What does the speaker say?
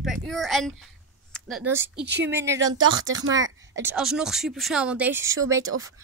Per uur. En dat is ietsje minder dan 80, maar het is alsnog super snel, want deze is veel beter. Of